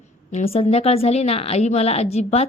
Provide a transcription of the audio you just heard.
संध्याकाळ झाली ना, आई मला अजिबात.